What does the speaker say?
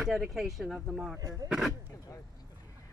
Dedication of the marker.